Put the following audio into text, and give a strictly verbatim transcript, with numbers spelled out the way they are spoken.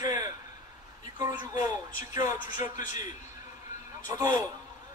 이끌어주고 지켜주셨듯이 저도.